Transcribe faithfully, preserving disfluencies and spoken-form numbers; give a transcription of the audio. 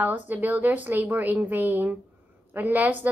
House, the builders labor in vain. Unless the